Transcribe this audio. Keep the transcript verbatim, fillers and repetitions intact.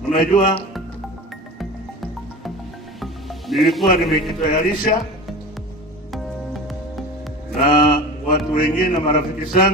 Unajua, nilikuwa nimejitayarisha na watu wengine na marafiki zangu.